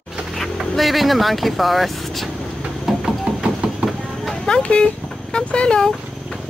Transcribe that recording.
Leaving the monkey forest. Monkey, come say hello.